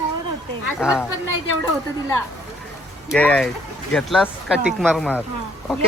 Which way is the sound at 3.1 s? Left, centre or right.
Centre.